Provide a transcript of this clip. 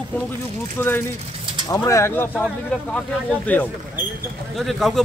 কোনো কিছু গুরুত্ব দেয়নি। আমরা একলা পাবলিকরা কাকে বলতে যাবো? ঠিক আছে, কাউকে।